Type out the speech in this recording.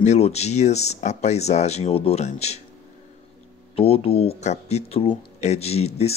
Melodias à paisagem odorante. Todo o capítulo é de